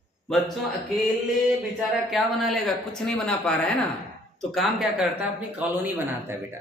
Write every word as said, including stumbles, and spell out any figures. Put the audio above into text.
बच्चों अकेले बेचारा क्या बना लेगा, कुछ नहीं बना पा रहा है ना, तो काम क्या करता है, अपनी कॉलोनी बनाता है बेटा।